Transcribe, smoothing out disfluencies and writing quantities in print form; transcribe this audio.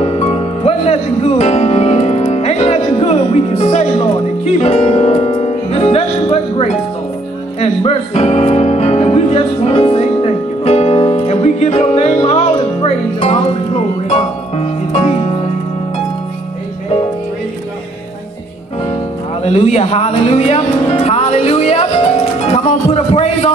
Wasn't nothing good we did. Ain't nothing good we can say, Lord, to keep us here, Lord. It's nothing but grace, Lord, and mercy, Lord. And we just want to say thank you, Lord. And we give your name all the praise and all the glory and honor. In Jesus' name we pray. Amen. Praise God. Hallelujah, hallelujah, hallelujah. Come on, put a praise on.